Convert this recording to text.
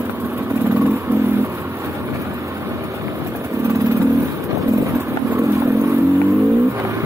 (no speech)